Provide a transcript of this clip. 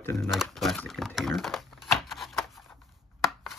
In a nice plastic container.